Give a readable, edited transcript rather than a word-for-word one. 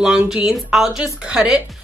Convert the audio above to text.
Long jeans. I'll just cut it.